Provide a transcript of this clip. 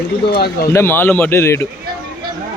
అంటే మాలు బట్టి రేటు.